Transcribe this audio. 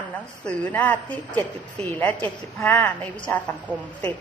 หนังสือหน้าที่ 74 และ 75 ในวิชาสังคมเสร็จ